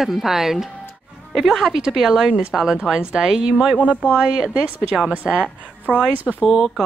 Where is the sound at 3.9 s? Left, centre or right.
Left.